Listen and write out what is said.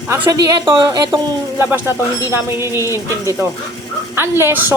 Actually, etong labas na to, hindi namin iniintindi to. Unless